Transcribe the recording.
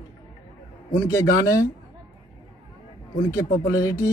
उनके गाने, उनके पॉपुलैरिटी।